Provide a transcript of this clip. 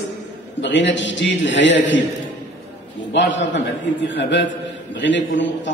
بغينا تجديد الهياكل مباشرة بعد الانتخابات، بغينا يكونوا.